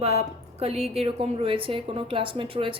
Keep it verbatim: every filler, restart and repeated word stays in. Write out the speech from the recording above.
বা কলিগ এরকম রয়েছে, কোনো ক্লাসমেট রয়েছে।